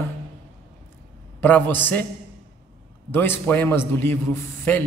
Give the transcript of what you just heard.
Para você, dois poemas do livro